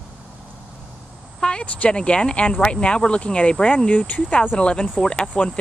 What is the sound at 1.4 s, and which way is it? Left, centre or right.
Speech, left.